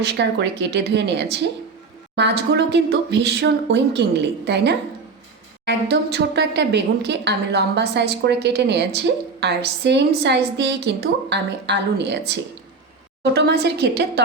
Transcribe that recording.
পরিষ্কার করে কেটে ধুয়ে নিয়েছি। মাছগুলো কিন্তু ভীষণ উইঙ্কিংলি, তাই না? একদম ছোট্ট একটা বেগুনকে আমি লম্বা সাইজ করে কেটে নিয়েছি, আর সেম সাইজ দিয়েই কিন্তু আমি আলু নিয়েছি। ছোটো মাছের ক্ষেত্রে।